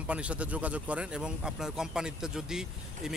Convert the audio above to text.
কোম্পানির সাথে যোগাযোগ করেন এবং আপনার কোম্পানিতে যদি।